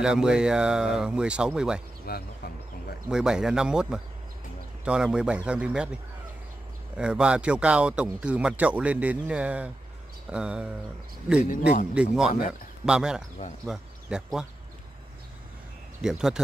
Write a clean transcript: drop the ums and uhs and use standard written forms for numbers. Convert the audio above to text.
Là 10, 16, 17. Vâng, nó khoảng vậy. 17 là 51 mà. Cho là 17 cm đi. Và chiều cao tổng từ mặt chậu lên đến đỉnh ngọn là 3 mét ạ. Vâng. Vâng, đẹp quá. Điểm thoát thân.